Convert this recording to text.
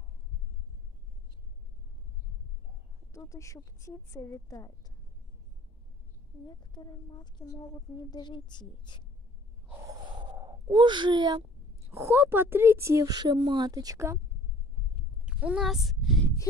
Тут еще птицы летают. Некоторые матки могут не долететь. Уже хоп, отлетевшая маточка. У нас.